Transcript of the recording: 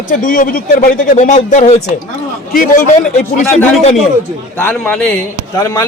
দুই অভিযুক্তের বাড়ি থেকে বোমা উদ্ধার হয়েছে, কি বলবেন এই পুলিশের ভূমিকা নিয়ে? তার মানে।